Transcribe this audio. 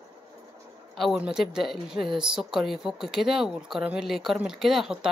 أول ما تبدأ السكر يفك كده والكراميل يكرمل كده هحط.